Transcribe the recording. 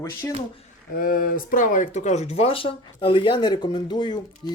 Вощину. Справа, як то кажуть, ваша, але я не рекомендую.